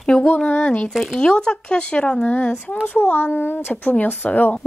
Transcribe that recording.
요거는 이제 이어자켓이라는 생소한 제품이었어요.